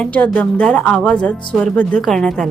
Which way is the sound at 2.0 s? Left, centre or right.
Centre.